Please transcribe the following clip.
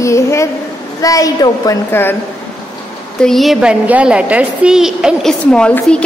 ये है right open curve. तो ये बन गया letter C. And small c।